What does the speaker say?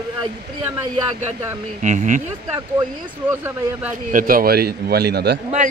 Прямо ягодами. Есть такое, есть розовое варенье. Это малина, да?